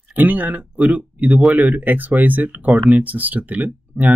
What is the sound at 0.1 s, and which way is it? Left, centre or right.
Speech, right.